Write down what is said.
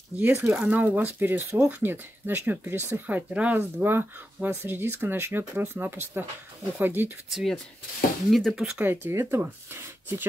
Если она у вас пересохнет, начнет пересыхать раз, два, у вас редиска начнет просто-напросто уходить в цвет. Не допускайте этого. Сейчас.